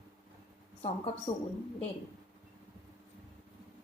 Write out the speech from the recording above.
2 กับ 0 เด่น